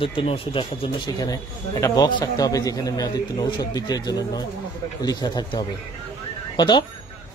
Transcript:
মেয়াদোত্তীর্ণ ওষুধ রাখার জন্য সেখানে একটা বক্স রাখতে হবে, যেখানে মেয়াদোত্তীর্ণ ঔষধ বিক্রয়ের জন্য নয় লেখা থাকতে হবে। কত?